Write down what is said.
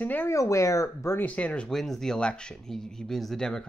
Scenario where Bernie Sanders wins the election, he wins the Democratic